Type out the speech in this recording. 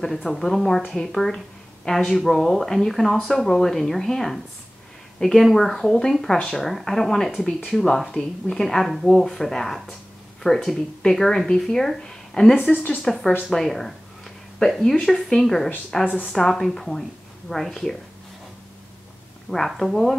But it's a little more tapered as you roll, and you can also roll it in your hands. Again, we're holding pressure. I don't want it to be too lofty. We can add wool for that, for it to be bigger and beefier. And this is just the first layer. But use your fingers as a stopping point right here. Wrap the wool